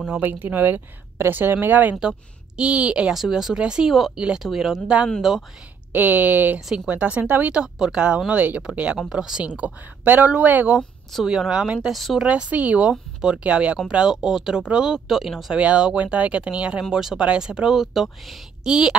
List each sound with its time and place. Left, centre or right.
0.0 s speech: right
2.0 s a woman's voice: centre
3.2 s a woman's voice: centre
4.8 s a woman's voice: centre
5.9 s a woman's voice: right
11.2 s a woman's voice: centre
11.9 s speech: centre
12.3 s a woman's voice: centre
15.6 s a woman's voice: centre